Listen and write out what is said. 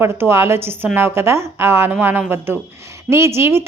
పడుతూ ఆలోచిస్తున్నావు కదా, ఆ అనుమానం వద్దు. నీ జీవితం.